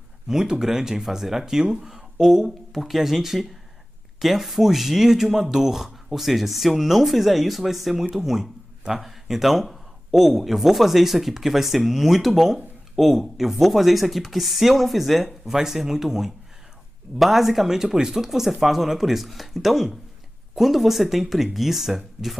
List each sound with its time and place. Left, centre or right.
0.3 s speech: centre